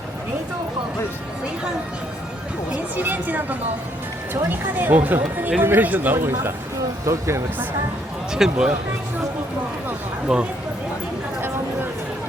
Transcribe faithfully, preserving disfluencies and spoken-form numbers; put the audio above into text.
冷蔵庫、炊飯器、電子レンジなどの調理家電を 오, 애니메이션 나오고 있다. 도쿄 엠엑스. 쟤 뭐야? 뭐?